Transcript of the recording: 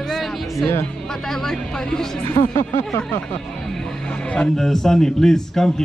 Very mixed, but I like Paris. And Sunny, please come here.